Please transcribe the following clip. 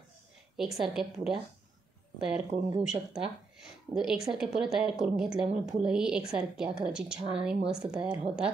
एकसारख्या पुऱ्या तयार करून घेऊ शकता. एकसारख्या पुऱ्या तयार करून घेतल्यामुळे फुलंही एकसारखी आकाराची छान आणि मस्त तयार होतात.